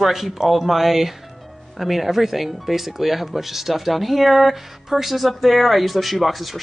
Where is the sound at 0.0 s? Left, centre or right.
Centre.